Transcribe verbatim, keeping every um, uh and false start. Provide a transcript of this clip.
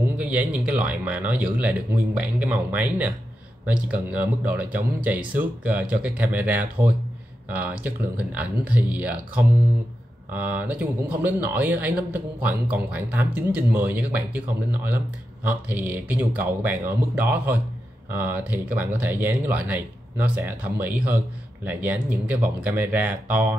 Muốn cái dán những cái loại mà nó giữ lại được nguyên bản cái màu máy nè, nó chỉ cần uh, mức độ là chống chày xước uh, cho cái camera thôi. À, chất lượng hình ảnh thì uh, không, à, nói chung cũng không đến nỗi ấy lắm, nó cũng khoảng còn khoảng tám chín trên mười nha các bạn, chứ không đến nỗi lắm. Đó, thì cái nhu cầu của bạn ở mức đó thôi, à, thì các bạn có thể dán cái loại này, nó sẽ thẩm mỹ hơn là dán những cái vòng camera to.